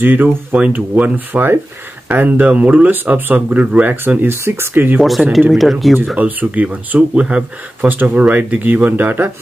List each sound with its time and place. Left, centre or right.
0.0 s speech: right
5.5 s speech: centre
6.1 s speech: right